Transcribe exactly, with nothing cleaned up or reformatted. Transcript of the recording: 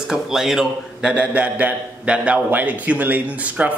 Like, you know, that that that that that that white accumulating scruff.